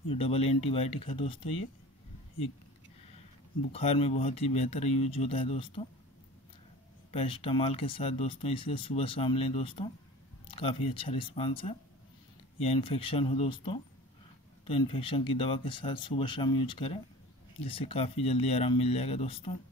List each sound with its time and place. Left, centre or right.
0.1 s speech: centre
3.7 s speech: centre
7.1 s speech: centre